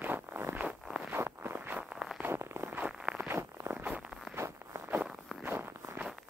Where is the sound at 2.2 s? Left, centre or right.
Right.